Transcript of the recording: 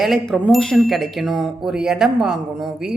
வேலை ப்ரொமோஷன் கிடைக்கணும், ஒரு இடம் வாங்கணும், வீடு.